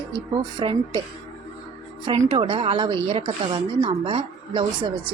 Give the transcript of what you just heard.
இப்போது ஃப்ரண்ட்டோட அளவு இறக்கத்தை வந்து நம்ம ப்ளவுஸை வச்சு.